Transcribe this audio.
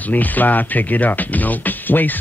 Lean slide, pick it up, you know. Waist.